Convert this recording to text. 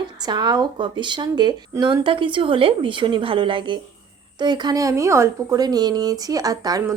চা ও কফির সঙ্গে নোনতা কিছু হলে ভীষণই ভালো লাগে। তো এখানে আমি অল্প করে নিয়ে নিয়েছি, আর তার মধ্যে।